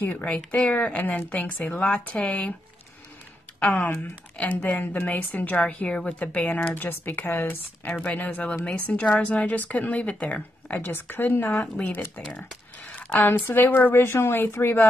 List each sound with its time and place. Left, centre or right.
0.0 s a woman's voice: left
4.6 s a woman's voice: left